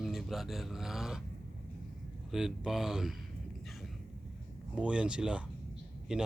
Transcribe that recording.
Ni brother na red palm. Yan. Buo yan sila.